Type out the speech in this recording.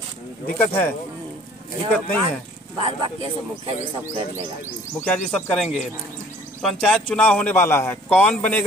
दिक्कत है? दिक्कत नहीं है। बात बाकी है सब मुखिया जी सब कर लेगा। मुखिया जी सब करेंगे। पंचायत चुनाव होने वाला है, कौन बनेगा?